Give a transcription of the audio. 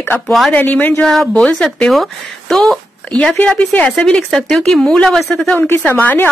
एक अपवाद एलिमेंट जो है आप बोल सकते हो। तो या फिर आप इसे ऐसा भी लिख सकते हो कि मूल अवस्था तथा उनकी सामान्य।